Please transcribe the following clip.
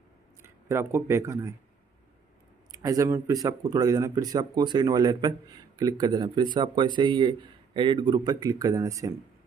फिर आपको बैक आना है। ऐसे में फिर से आपको थोड़ा जाना है, फिर से आपको सेकंड वाले लेयर पर क्लिक कर देना है। फिर से आपको ऐसे ही एडिट ग्रुप पर क्लिक कर देना है सेम।